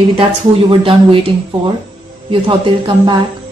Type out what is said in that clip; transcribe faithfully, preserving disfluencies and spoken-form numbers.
Maybe that's who you were done waiting for. You thought they'll come back.